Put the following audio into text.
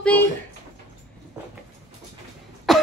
Okay.